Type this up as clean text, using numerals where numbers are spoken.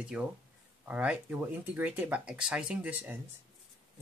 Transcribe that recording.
Video. Alright, it will integrate it by excising this end.